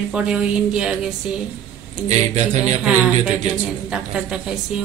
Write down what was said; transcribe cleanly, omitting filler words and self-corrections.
পরে ওই ইন্ডিয়া গেছি। এই ব্যথা নিয়ে আপনারা ইন্ডিয়াতে গিয়েছিলেন? ডাক্তার দেখাইছি।